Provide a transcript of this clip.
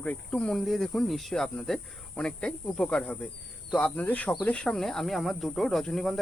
একটু মন দিয়ে দেখুন, নিশ্চয়ই আপনাদের অনেকটাই উপকার হবে। তো আপনাদের সকলের সামনে আমি আমার দুটো রজনীগন্ধা।